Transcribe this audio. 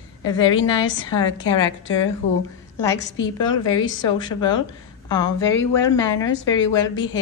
A very nice character who likes people, very sociable, very well manners, very well behaved.